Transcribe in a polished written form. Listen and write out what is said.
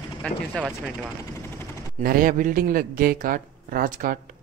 கண்டினியூஸாக வாட்ச் பண்ணிட்டு வாங்க. நிறையா பில்டிங்கில் கே காட், ராஜ்காட்.